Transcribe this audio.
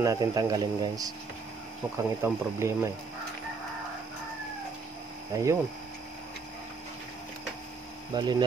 Natin tanggalin guys. Mukhang ito ang problema eh. Ayun. Bali na.